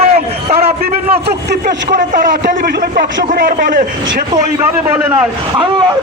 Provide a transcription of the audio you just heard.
তারা বিভিন্ন যুক্তি পেশ করে, তারা টেলিভিশনে টকশো করে আর বলে, সে তো ওইভাবে বলে নাই। আল্লাহর।